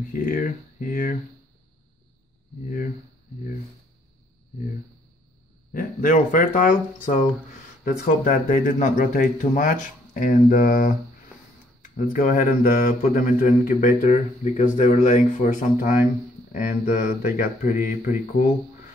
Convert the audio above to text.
Here, here, here, here, here. Yeah, they're all fertile, so let's hope that they did not rotate too much. And let's go ahead and put them into an incubator because they were laying for some time and they got pretty, pretty cool.